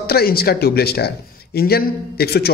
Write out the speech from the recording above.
17 inch का tubeless tyre, engine 124।